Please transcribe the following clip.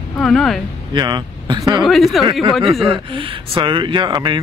Oh no. Yeah. It's not what you want, is it? So, yeah, I mean,